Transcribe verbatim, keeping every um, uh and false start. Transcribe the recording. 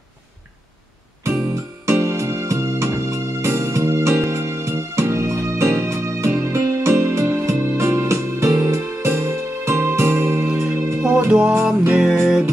O, Doamne,